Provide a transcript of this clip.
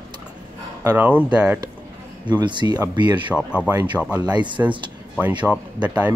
Around that, you will see a beer shop, a wine shop, a licensed wine shop. The time.